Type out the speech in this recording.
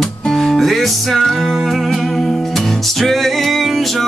They sound strange.